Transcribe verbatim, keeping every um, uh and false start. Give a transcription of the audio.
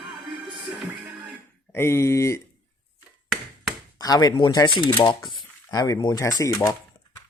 ไอ Harvest Moon ใช้สี่บล็อก Harvest Moon ใช้สี่บล็อก